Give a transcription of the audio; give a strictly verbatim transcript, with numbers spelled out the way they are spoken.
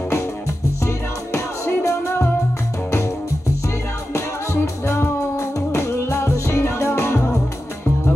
She don't know. She don't know. She don't know. She don't, Lord, she don't know.